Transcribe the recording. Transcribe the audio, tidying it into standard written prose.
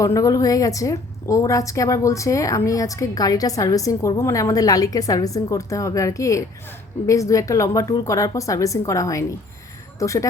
গন্ডগোল হয়ে গেছে। ওর আজকে আবার বলছে আমি আজকে গাড়িটা সার্ভিসিং করব, মানে আমাদের লালিকে সার্ভিসিং করতে হবে আর কি। বেশ দু একটা লম্বা ট্যুর করার পর সার্ভিসিং করা হয়নি, তো সেটা।